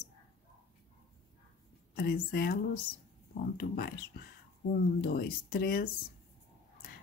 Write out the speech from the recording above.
Três elos, ponto baixo. 1, 2, 3.